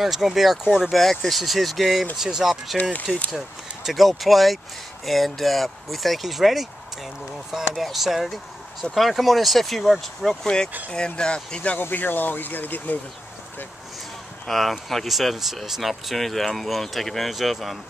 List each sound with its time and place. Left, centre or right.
0.0 s speech: centre
0.9 s speech: centre
7.7 s speech: centre
10.4 s speech: centre
11.8 s speech: left
14.5 s speech: centre